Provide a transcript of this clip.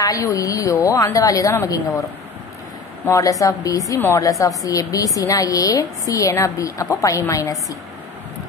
Value இல்லையோ அந்த value தான் நமக்கு இங்கே வரும். Modulus of BC, modulus of CA. பிசினா A, சிஏனா B. அப்போ by minus C.